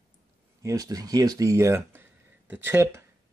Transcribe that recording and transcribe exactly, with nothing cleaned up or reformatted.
Here's the, here's the, uh, the tip.